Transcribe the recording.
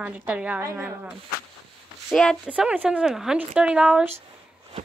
$130 on Amazon. So yeah, somebody sends us $130.